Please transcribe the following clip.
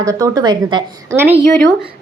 അകത്തോട്ട് വരുന്നത്. അങ്ങനെ ഈ ഒരു